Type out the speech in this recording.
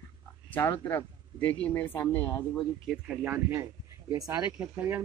चारों तरफ देखिए मेरे सामने आजू बाजू खेत खलियान है। ये सारे खेत खलियान।